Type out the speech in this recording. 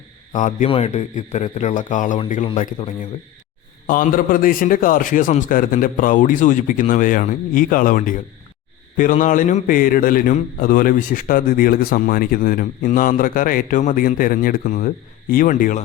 ആദ്യമായിട്ട് ഇത്തരത്തിലുള്ള കാളവണ്ടികൾ ഉണ്ടാക്കി തുടങ്ങിയത്. ആന്ധ്രാപ്രദേശിന്റെ കാർഷിക സംസ്കാരത്തിന്റെ പ്രൗഢി സൂചിപ്പിക്കുന്നവയാണ് ഈ കാളവണ്ടികൾ. പിറന്നാളിനും പേരിടലിനും അതുപോലെ വിശിഷ്ടാതിഥികൾക്ക് സമ്മാനിക്കുന്നതിനും ഇന്ന് ആന്ധ്രക്കാർ ഏറ്റവും അധികം തിരഞ്ഞെടുക്കുന്നത് ഈ വണ്ടികളാണ്.